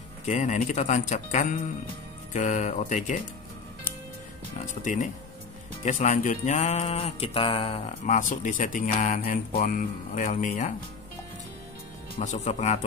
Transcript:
Oke, nah ini kita tancapkan ke OTG. Nah, seperti ini. Oke, selanjutnya kita masuk di settingan handphone Realme-nya. Masuk ke pengaturan.